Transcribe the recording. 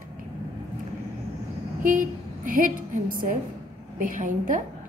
He hid himself behind the